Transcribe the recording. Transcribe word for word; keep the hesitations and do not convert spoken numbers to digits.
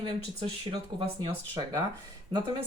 Nie wiem, czy coś w środku Was nie ostrzega. Natomiast